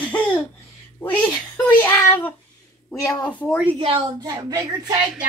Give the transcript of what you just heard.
We have a 40-gallon tank, bigger tank now.